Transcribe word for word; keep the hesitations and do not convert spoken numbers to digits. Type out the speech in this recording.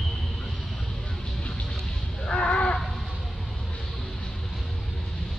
(no speech)